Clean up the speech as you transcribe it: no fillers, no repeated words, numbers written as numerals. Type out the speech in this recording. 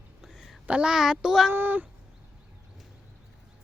ปลาร้าตวง